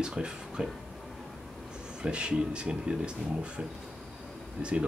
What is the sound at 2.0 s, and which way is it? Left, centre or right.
Speech, centre.